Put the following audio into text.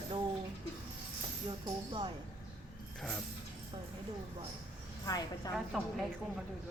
ดู YouTube บ่อย ครับ เปิดให้ดูบ่อย ถ่ายประจำ ก็ส่งให้กุ้งเขาดูด้วย